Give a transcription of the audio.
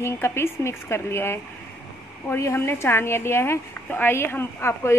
हींग का piece mix कर लिया है और ये हमने चानिया लिया है। तो आइए हम आपको।